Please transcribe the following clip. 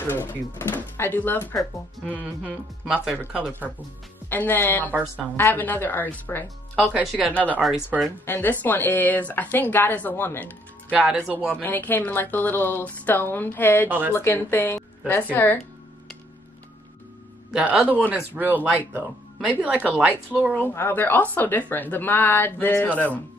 Real cute. I do love purple. Mm-hmm. My favorite color, purple. And then my birthstone. I have another Ari spray. Okay, she got another Ari spray. And this one is, I think, God is a Woman. God is a Woman. And it came in like the little stone hedge looking thing. That's her. The other one is real light though. Maybe like a light floral. Wow, they're all so different. The mod, this. Let me smell that one.